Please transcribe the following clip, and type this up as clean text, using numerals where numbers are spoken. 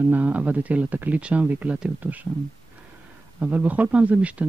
עבדתי על התקליט שם והקלטתי אותו שם. אבל בכל פעם זה משתנה.